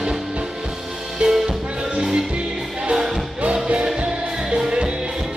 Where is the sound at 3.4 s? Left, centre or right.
Right.